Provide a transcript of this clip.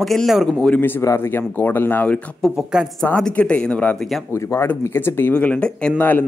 നമുക്ക് എല്ലാവർക്കും ഒരുമിച്ച് പ്രാർത്ഥിക്കാം, ഗോഡലിന് ആ ഒരു കപ്പ് പൊക്കാൻ സാധിക്കട്ടെ എന്ന് പ്രാർത്ഥിക്കാം. ഒരുപാട് മികച്ച ടീമുകളുണ്ട്, എന്നാലും